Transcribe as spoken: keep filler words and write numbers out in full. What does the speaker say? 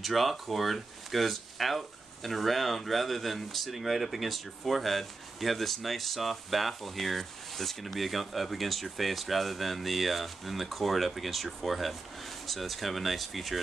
Drawcord goes out and around rather than sitting right up against your forehead. You have this nice soft baffle here that's gonna be up against your face rather than the, uh, than the cord up against your forehead. So it's kind of a nice feature.